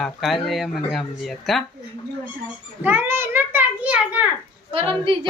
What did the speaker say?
કાલે એમ ગામ ગયા કા? કાલે નતા ગયા ગામ. પરમદી.